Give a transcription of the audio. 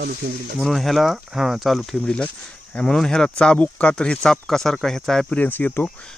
म्हणून ह्याला हां चालू ठेमडीला, म्हणून ह्याला चाबूक का तर हे चापकासारखा ह्याचा ॲपिरियन्स येतो.